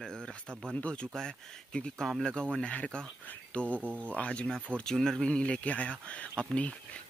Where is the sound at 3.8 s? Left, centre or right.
Right.